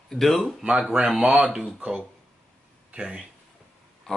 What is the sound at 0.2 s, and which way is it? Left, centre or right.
Speech, centre.